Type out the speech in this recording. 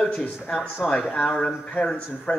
Noticed outside our parents and friends.